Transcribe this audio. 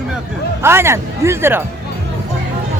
Aynen 100 lira.